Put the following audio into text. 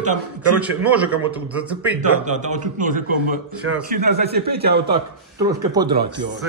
Там, Короче, ножиком отут зацепить, да? Да, отут ножиком Щас. Чи не зацепить, а отак трошки подрати його.